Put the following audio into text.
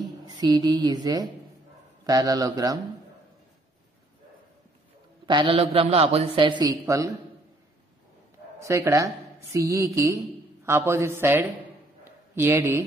CD is a parallelogram. పారలలోగ్రామ్లో opposite sides equal. So ఇక్కడ సిఈకి opposite side AD.